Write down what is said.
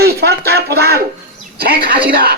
সরকার প্রধান শেখ হাসিনা।